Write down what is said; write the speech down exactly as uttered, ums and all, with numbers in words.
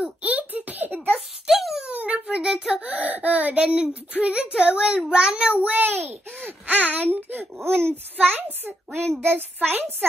Eat it, it does sting the predator. Uh, then the predator will run away. And when it finds, when it does find